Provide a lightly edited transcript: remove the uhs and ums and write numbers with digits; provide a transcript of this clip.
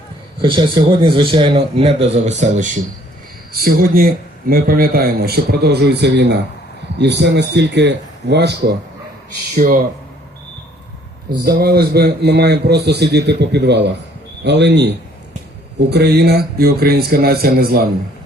Хоча сьогодні, звичайно, не до веселощів. Сьогодні ми пам'ятаємо, що продовжується війна, і все настільки важко, що, здавалось би, ми маємо просто сидіти по підвалах. Але ні. Україна і українська нація незламні.